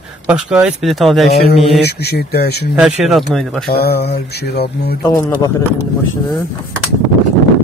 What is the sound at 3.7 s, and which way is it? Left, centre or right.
Mantra, left.